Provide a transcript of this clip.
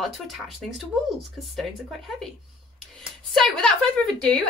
To attach things to walls because stones are quite heavy. So without further ado,